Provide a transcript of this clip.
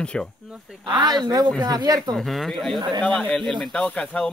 No sé qué. Ah, el nuevo que han abierto. Sí, ahí donde estaba el mentado calzado.